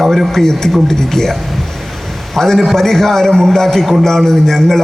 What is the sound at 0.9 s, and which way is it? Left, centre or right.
Speech, centre.